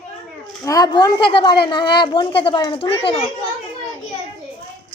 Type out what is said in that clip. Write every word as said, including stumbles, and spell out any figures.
হ্যাঁ, বোন খেতে পারে না। হ্যাঁ, বোন খেতে পারে না, তুমি খেয়ে নাও।